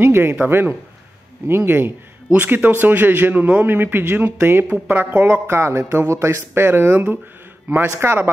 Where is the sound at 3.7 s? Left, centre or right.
Right.